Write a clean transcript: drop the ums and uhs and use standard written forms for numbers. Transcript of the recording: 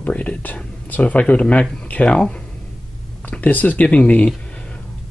So if I go to MagCal, this is giving me